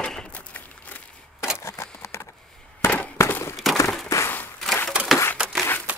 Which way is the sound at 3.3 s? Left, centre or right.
Left.